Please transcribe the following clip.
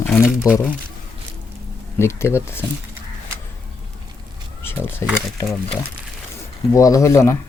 অনেক বড়, দেখতে পাচ্ছেন বিশাল সাইজের একটা পাবদা। বোয়াল হইল না।